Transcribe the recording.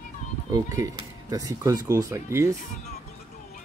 Okay, the sequence goes like this.